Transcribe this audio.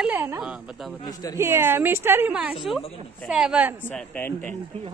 है ना? हाँ, बता। मिस्टर हिमांशु 7। 10 10।